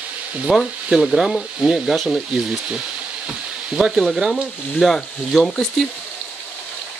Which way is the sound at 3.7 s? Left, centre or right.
Centre.